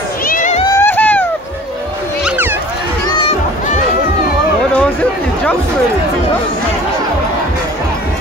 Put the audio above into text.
What was it? You jump.